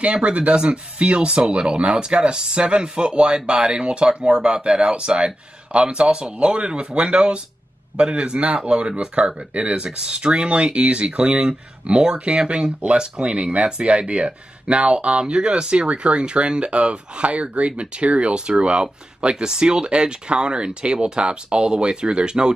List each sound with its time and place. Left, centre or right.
0.0 s speech: right
9.9 s speech: right
19.3 s speech: centre